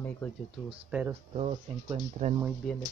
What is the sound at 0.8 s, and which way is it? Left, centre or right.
Speech, centre.